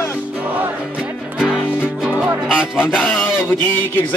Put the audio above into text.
От вандалов диких.